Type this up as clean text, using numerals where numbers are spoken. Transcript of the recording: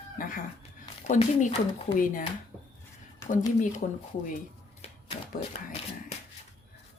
นะคะ คนที่มีคนคุยนะ คนที่มีคนคุย เดี๋ยวเปิดไพ่ให้